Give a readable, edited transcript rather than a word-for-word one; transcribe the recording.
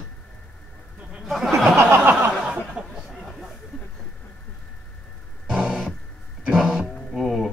出た。おお。